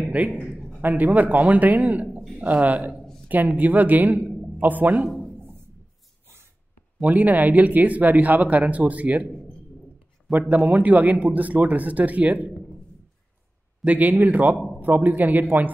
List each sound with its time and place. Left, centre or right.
0.2 s speech: right
7.0 s speech: right
10.5 s speech: right
13.8 s speech: right